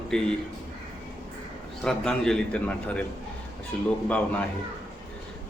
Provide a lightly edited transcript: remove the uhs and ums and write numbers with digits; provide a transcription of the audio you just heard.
मोठी श्रद्धांजली त्यांना ठरेल अशी लोकभावना आहे.